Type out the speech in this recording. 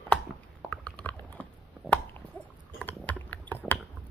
(no speech)